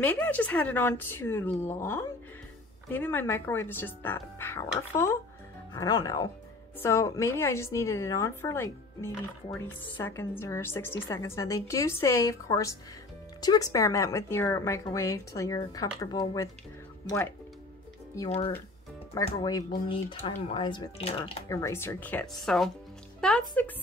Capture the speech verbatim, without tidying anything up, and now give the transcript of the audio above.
Maybe I just had it on too long. Maybe my microwave is just that powerful. I don't know. So maybe I just needed it on for like maybe forty seconds or sixty seconds. Now they do say, of course, to experiment with your microwave till you're comfortable with what your microwave will need time-wise with your eraser kit. So that's